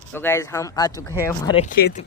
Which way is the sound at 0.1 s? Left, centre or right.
Centre.